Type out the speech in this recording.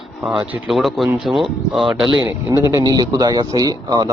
చెట్లు కూడా కొంచెము డల్ అయినాయి, ఎందుకంటే నీళ్ళు ఎక్కువ తాగేస్తాయి.